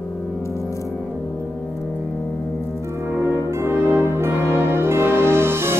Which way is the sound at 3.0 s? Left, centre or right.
Right.